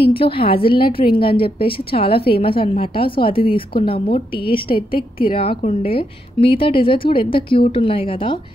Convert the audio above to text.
దీంట్లో హ్యాజిల్నట్ రింగ్ అని చెప్పేసి చాలా ఫేమస్ అనమాట. సో అది తీసుకున్నాము. టేస్ట్ అయితే కిరాకుండే. మిగతా డెజర్ట్స్ కూడా ఎంత క్యూట్ ఉన్నాయి కదా.